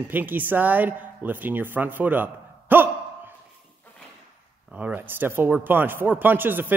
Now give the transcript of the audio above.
Pinky side, lifting your front foot up. Hup! All right, step forward punch. 4 punches to finish.